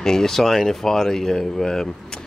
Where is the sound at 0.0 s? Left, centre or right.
Centre.